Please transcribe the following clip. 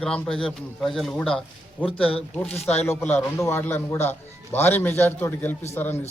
గ్రామ ప్రజలు కూడా పూర్తి స్థాయి లోపల రెండు వార్డులను కూడా భారీ మెజార్టీతో గెలిపిస్తారని.